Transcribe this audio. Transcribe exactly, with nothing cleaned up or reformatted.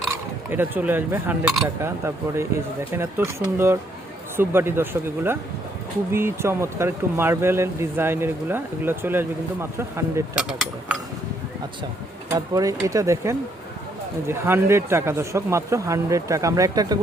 এটা চলে আসবে হান্ড্রেড টাকা। তারপরে এই যে দেখেন এত সুন্দর স্যুপ বাটি দর্শক, এগুলা খুবই চমৎকার, একটু মার্বেলের ডিজাইনের এগুলা, এগুলো চলে আসবে কিন্তু মাত্র হান্ড্রেড টাকা করে। আচ্ছা, তারপরে এটা দেখেন, এই যে হান্ড্রেড টাকা দর্শক, মাত্র হান্ড্রেড টাকা। আমরা একটা একটা।